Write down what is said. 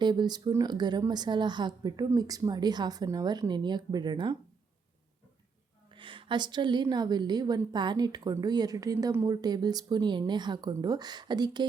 Table spoon garam masala ಹಾಕಿಬಿಟ್ಟು mix ಮಾಡಿ half an hour ನೆನೆಯೋಕ್ಕೆ ಬಿಡೋಣ. ಅಷ್ಟರಲ್ಲಿ ನಾವಿಲ್ಲಿ ಒಂದು ಪ್ಯಾನ್ ಇಟ್ಕೊಂಡು 2ರಿಂದ 3 ಟೇಬಲ್ ಸ್ಪೂನ್ ಎಣ್ಣೆ ಹಾಕ್ಕೊಂಡು ಅದಕ್ಕೆ.